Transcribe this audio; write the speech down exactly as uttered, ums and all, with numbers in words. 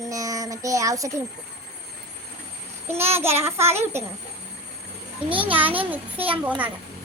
പിന്നെ മറ്റേ ആവശ്യത്തിന് ഉപ്പ്, പിന്നെ ഗരം മസാല ഇട്ടിങ്ങനെ. ഇനി ഞാൻ മിക്സ് ചെയ്യാൻ പോകുന്നതാണ്.